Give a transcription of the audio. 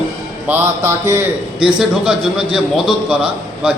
বা তাকে দেশে ঢোকার জন্য যে মদত করা বা।